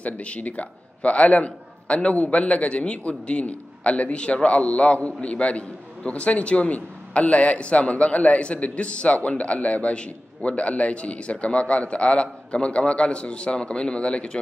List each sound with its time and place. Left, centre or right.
0.0 s a man's voice: left